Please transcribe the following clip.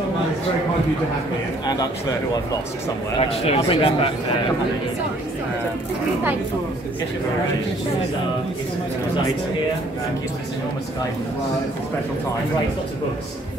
It's very kind of you to have me, and Akshla, who I've lost somewhere. Actually, I'll bring that back. Thank you. Geshe Resides here and gives us enormous guidance. It's a special time. And writes lots of books.